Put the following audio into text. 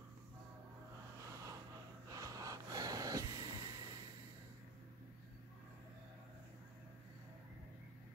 (no speech)